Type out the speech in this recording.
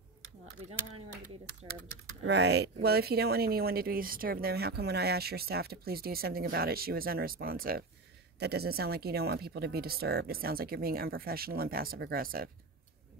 Well, we don't want anyone to be disturbed. Right. Well, if you don't want anyone to be disturbed, then how come when I asked your staff to please do something about it, she was unresponsive? That doesn't sound like you don't want people to be disturbed. It sounds like you're being unprofessional and passive-aggressive.